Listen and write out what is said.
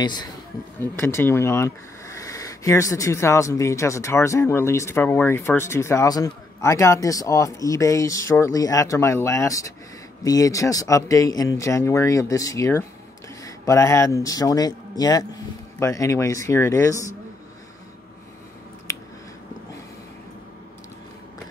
Continuing on. Here's the 2000 VHS of Tarzan, released February 1st, 2000. I got this off eBay shortly after my last VHS update in January of this year, but I hadn't shown it yet. But anyways, here it is.